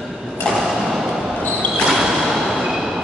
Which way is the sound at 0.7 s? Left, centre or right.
Centre.